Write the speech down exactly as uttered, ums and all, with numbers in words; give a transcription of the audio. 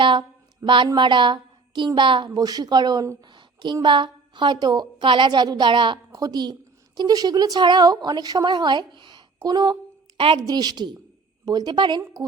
বান মারা কিংবা বশীকরণ কিংবা হয়তো কালা জাদু দ্বারা ক্ষতি, কিন্তু সেগুলো ছাড়াও অনেক সময় হয় কোনো এক দৃষ্টি, বলতে পারেন।